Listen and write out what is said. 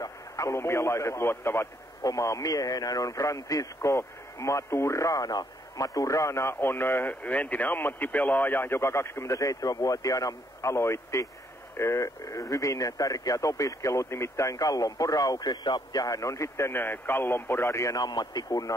Kolumbialaiset luottavat omaan mieheen. Hän on Francisco Maturana. Maturana on entinen ammattipelaaja, joka 27-vuotiaana aloitti hyvin tärkeät opiskelut, nimittäin kallonporauksessa, ja hän on sitten kallonporarien ammattikunnan.